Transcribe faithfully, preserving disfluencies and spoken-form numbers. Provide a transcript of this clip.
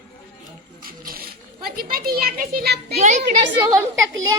होती पती या कशी लागते. इकडं सोहम टकले.